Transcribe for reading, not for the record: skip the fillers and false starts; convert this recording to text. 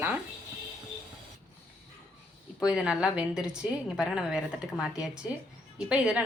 இப்போ இது நல்லா வெந்துருச்சு. இங்கே பாருங்கள், நம்ம வேறு தட்டுக்கு மாற்றியாச்சு. இப்போ இதில்